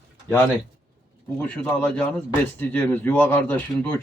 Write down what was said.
Yani bu kuşu da alacağınız, besleyeceğiniz, yuva kardeşini de.